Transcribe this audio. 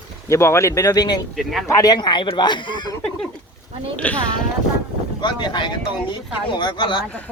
อย่าบอกว่าเล่นไปด้วยเพลงหนึง เด่นงาน ผ้าแดงหายไปปะ วันนี้พี่ผาตั้ง ก่อนที่หายก็ต้องมีกินหัวกันก็ละ